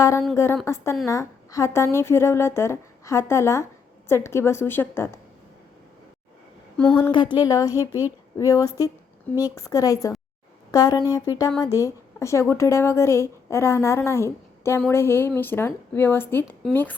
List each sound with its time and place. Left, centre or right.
0.0 s a woman's voice: centre
6.9 s a woman's voice: centre